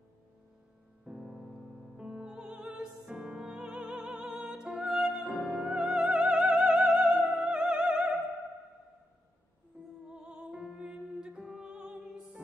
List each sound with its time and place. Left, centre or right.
1.0 s music: centre
2.9 s music: centre
3.2 s music: centre
10.0 s music: centre